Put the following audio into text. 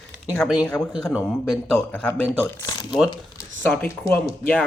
นี่ครับอันนี้ครับก็คือขนมเบนโตะนะครับเบนโตะรสซอสพริกคั่วหมึกย่าง